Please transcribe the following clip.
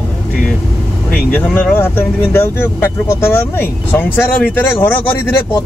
ଟିକେ ଗୋଟେ ଇଞ୍ଜେକ୍ସନ ନେଲା ହାତ ଏମିତି ବିନ୍ଧା ହଉଛି, ପାଟିରୁ କଥା ବାହାରୁ ନାହିଁ। ସଂସାର ଭିତରେ ଘର କରିଥିଲେ।